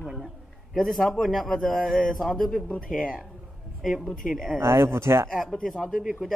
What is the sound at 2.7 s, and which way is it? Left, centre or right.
Speech, left.